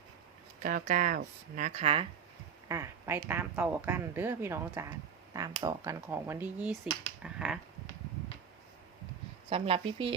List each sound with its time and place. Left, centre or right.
0.6 s speech: right
2.6 s speech: centre
7.2 s finger snapping: centre
9.5 s speech: right